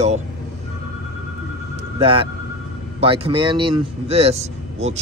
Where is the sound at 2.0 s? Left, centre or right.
Centre.